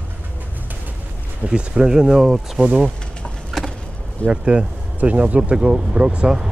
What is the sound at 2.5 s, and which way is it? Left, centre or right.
Speech, right.